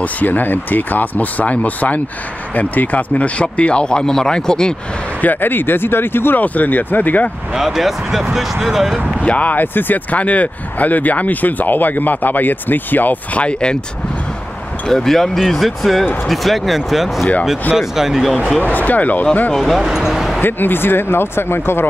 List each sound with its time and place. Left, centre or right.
0.2 s speech: left; by 4.7 s centre
5.2 s speech: left
6.4 s speech: left
7.5 s speech: centre
9.2 s speech: left
10.2 s speech: left
14.9 s speech: centre
18.6 s speech: left
19.5 s speech: centre
19.9 s speech: centre
20.3 s speech: left